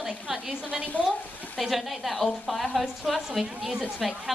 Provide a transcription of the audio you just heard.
They can't use them anymore. They donate that old fire hose to us so we can use it to make